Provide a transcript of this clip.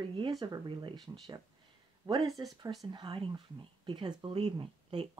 Years of a relationship. What is this person hiding from me? Because believe me, they